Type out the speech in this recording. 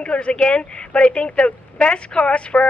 Sprinklers again, but I think the best cost for